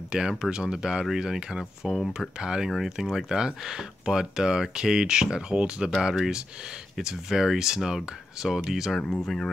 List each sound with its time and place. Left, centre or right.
0.1 s speech: centre
2.1 s speech: centre
9.0 s speech: centre